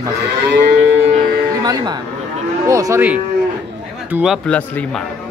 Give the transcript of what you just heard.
Mas? 55. Oh, sorry. 12.5.